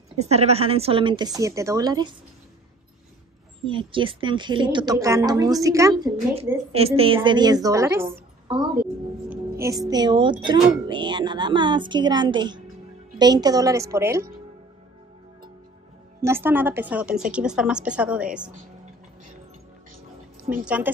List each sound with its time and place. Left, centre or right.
0.2 s a woman's voice: right
3.6 s a woman's voice: centre
16.2 s a woman's voice: centre
20.6 s a woman's voice: centre